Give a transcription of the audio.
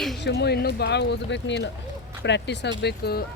ಶಿಮು, ಇನ್ನೂ ಭಾಳ ಓದ್ಬೇಕು ನೀನು, ಪ್ರಾಕ್ಟೀಸ್ ಆಗಬೇಕು.